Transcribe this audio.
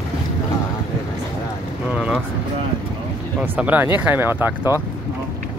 Aha, to sa bráni. No. On sa bráni, nechajme ho takto. No.